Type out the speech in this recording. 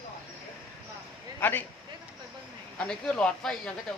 อันนี้คือหลอดไฟอิหยังก็จะ